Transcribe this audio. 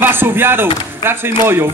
Waszą wiarą, raczej moją.